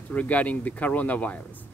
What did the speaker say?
Regarding the coronavirus.